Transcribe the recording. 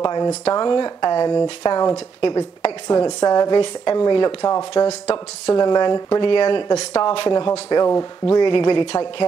Bones done, found it was excellent service. Emery looked after us, Dr. Suleman, brilliant. The staff in the hospital really, really take care.